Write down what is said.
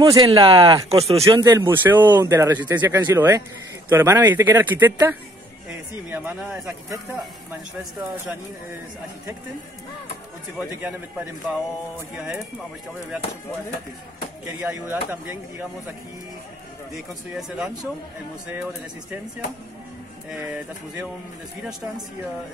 Estamos en la construcción del Museo de la Resistencia acá en Siloé. ¿Tu hermana me dijiste que era arquitecta? Sí, mi hermana es arquitecta, meine Schwester Janine ist Architektin und sie wollte gerne mit bei dem Bau hier helfen, aber ich glaube, wir werden schon vorher fertig. Quería ayudar también, digamos, aquí de construir ese rancho, el Museo de Resistencia, das Museum des Widerstands hier.